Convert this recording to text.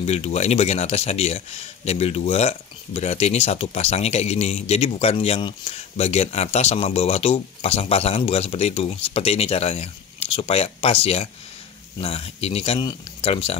Ambil dua, ini bagian atas tadi ya, diambil dua, berarti ini satu pasangnya kayak gini. Jadi bukan yang bagian atas sama bawah tuh pasang-pasangan, bukan seperti itu. Seperti ini caranya supaya pas ya. Nah, ini kan kalau misalnya